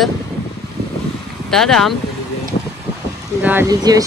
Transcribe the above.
Да-да. Да, людей.